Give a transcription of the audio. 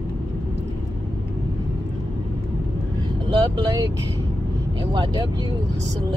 I love Blake, NYW,